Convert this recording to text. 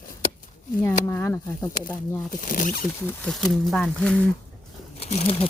ย่ามานะคะ ต้องไปบ้านย่า ไปกินบ้านเพิ่น เฮ็ดให้